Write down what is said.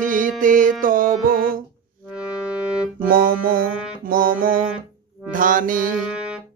তব মম মম ধানি।